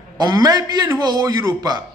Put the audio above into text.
Ɔman bi ni hɔ a ɔwɔ Europe a.